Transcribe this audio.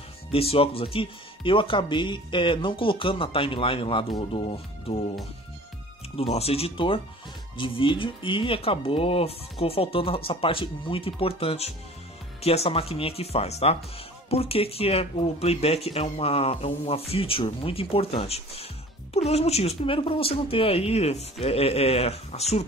Desse óculos aqui, eu acabei não colocando na timeline lá do nosso editor de vídeo e ficou faltando essa parte muito importante que essa maquininha aqui faz, tá? Por que que o playback é uma feature muito importante? Por dois motivos. Primeiro, para você não ter aí a surpresa.